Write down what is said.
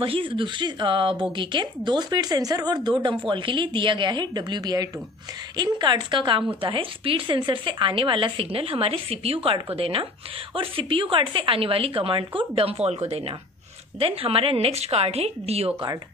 वही दूसरी बोगी के 2 स्पीड सेंसर और 2 डम्प वॉल के लिए दिया गया है WBI2। इन कार्ड्स का काम होता है स्पीड सेंसर से आने वाला सिग्नल हमारे CPU card को देना और CPU card से आने वाली कमांड को डम्प वॉल को देना। Then हमारा नेक्स्ट कार्ड है DO card.